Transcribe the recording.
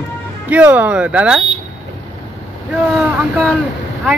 के हो दादा? यो अङ्कल।